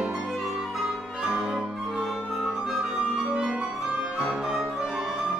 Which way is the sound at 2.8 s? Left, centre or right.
Centre.